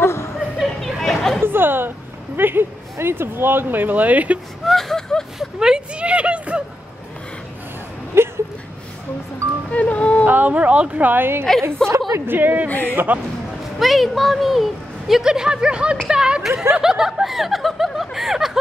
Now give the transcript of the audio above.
I need to vlog my life. My tears. I know. We're all crying except for Jeremy. Wait, Mommy, you could have your hug back.